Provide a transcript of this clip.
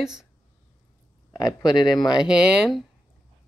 I put it in my hand.